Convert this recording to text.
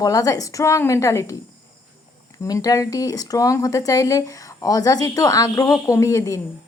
বলা যায় strong mentality. Mentality strong হতে চাইলে অযাচিত আগ্রহ কমিয়ে দিন।